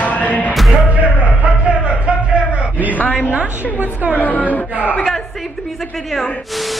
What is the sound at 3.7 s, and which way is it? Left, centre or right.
Speech, right.